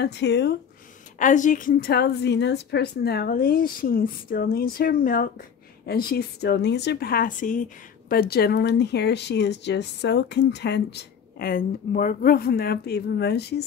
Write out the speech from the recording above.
Too. As you can tell, Xena's personality, she still needs her milk and she still needs her passy, but Jennilyn here, she is just so content and more grown up, even though she's